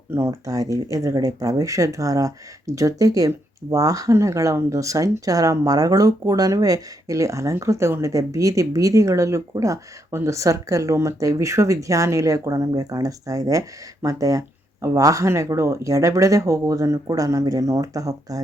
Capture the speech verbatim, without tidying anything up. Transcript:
ನೋಡ್ತಾ ಇದ್ದೀವಿ. ಎದುರುಗಡೆ ಪ್ರವೇಶ ದ್ವಾರ ಜೊತೆಗೆ ವಾಹನಗಳ ಒಂದು ಸಂಚಾರ, ಮರಗಳು ಕೂಡ ಇಲ್ಲಿ ಅಲಂಕೃತಗೊಂಡಿದೆ. ಬೀದಿ ಬೀದಿಗಳಲ್ಲೂ ಕೂಡ ಒಂದು ಸರ್ಕಲ್ಲು ಮತ್ತು ವಿಶ್ವವಿದ್ಯಾನಿಲಯ ಕೂಡ ನಮಗೆ ಕಾಣಿಸ್ತಾ ಇದೆ. ಮತ್ತು ವಾಹನಗಳು ಎಡಬಿಡದೆ ಹೋಗುವುದನ್ನು ಕೂಡ ನಾವಿಲ್ಲಿ ನೋಡ್ತಾ ಹೋಗ್ತಾ.